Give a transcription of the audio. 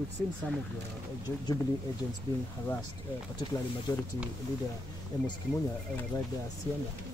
We've seen some of your Jubilee agents being harassed, particularly Majority Leader Amos Kimunya, right there, Siena.